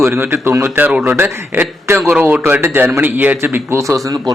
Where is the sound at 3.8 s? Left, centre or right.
Right.